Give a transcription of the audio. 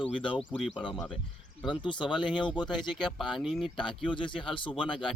સુવિધાઓ પૂરી પાડવામાં આવે. પરંતુ સવાલ અહીંયા ઊભો થાય છે કે આ પાણીની ટાંકીઓ જે છે હાલ શોભાના.